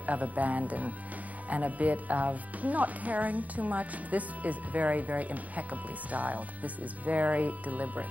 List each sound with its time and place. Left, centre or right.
0.0 s speech: right